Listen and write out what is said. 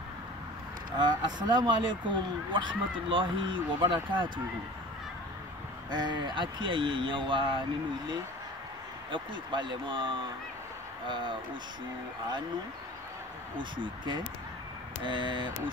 Asalaamu alaikum wa rahmatulahi wa barakatuhu. A kí ẹ̀yin èèyàn wa nínú ilé, ẹ kú ìpalẹ̀mọ́ oṣù àánú, oṣù ìkẹ́.